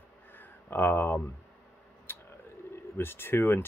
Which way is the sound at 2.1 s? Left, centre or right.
Left.